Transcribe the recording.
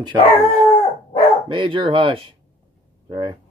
Choppers. Major hush. Sorry.